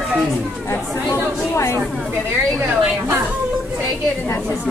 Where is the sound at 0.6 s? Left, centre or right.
Left.